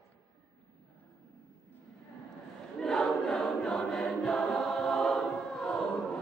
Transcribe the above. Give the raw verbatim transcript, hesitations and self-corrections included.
No, no, no, no, no.